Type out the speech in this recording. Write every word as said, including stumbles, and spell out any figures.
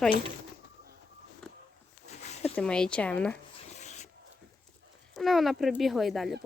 Ой. Що ти моя чемна? Ну, вона прибігла і далі.